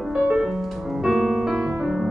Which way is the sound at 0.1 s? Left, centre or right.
Centre.